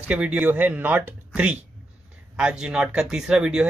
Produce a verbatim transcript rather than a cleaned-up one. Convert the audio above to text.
आज के वीडियो है not three. आज नॉट का तीसरा वीडियो है।